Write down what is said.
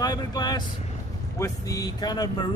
Fiberglass with the kind of maroon.